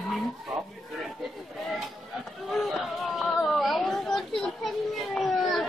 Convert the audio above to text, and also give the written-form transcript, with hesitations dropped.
Oh, I want to go to the petting area.